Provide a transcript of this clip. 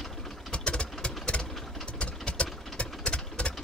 (no speech)